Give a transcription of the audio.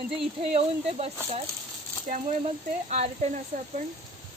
म्हणजे इथे येऊन ते बसतात, त्यामुळे मग ते R10 असं आपण.